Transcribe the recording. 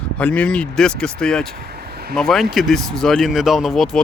Гальмівні диски стоять новенькі, десь взагалі недавно от-от.